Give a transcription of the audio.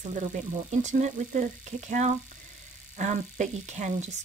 A little bit more intimate with the cacao, but you can just